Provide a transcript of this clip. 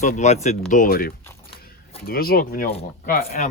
120 доларів. Движок в ньому КМ.